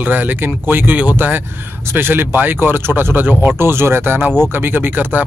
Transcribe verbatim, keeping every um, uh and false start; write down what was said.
रहा है। लेकिन कोई कोई होता है, स्पेशली बाइक और छोटा छोटा जो ऑटोज जो रहता है ना, वो कभी कभी करता है।